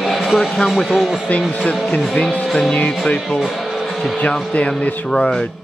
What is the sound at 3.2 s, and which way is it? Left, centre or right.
Speech, centre.